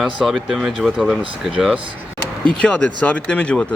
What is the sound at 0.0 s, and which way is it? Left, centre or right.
Speech, centre.